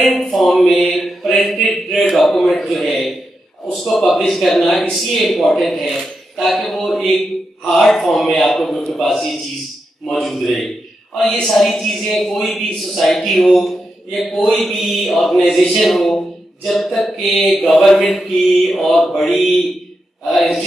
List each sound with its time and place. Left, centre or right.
0.0 s a man's voice: centre
0.9 s mantra: centre
2.0 s a man's voice: centre
19.2 s mantra: left
20.2 s a sound: centre